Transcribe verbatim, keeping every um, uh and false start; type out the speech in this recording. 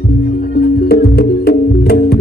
(no speech)